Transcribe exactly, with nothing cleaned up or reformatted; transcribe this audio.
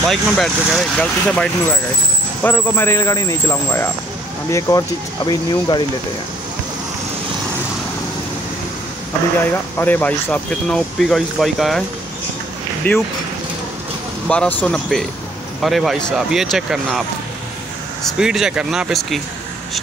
Bike में बैठ चुके हैं, गलती से बाइक में बैठ गए। पर रुको, मैं रेलगाड़ी नहीं चलाऊंगा यार। अभी एक और चीज़, अभी न्यू गाड़ी लेते हैं। अभी क्या आएगा? अरे भाई साहब कितना ओपी का इस बाइक आया है, ड्यूक बारह सौ नब्बे। अरे भाई साहब ये चेक करना आप, स्पीड चेक करना आप इसकी।